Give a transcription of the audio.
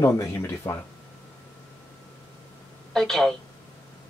On the humidifier. Okay.